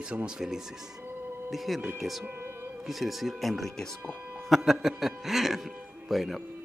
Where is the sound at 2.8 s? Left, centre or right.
Centre.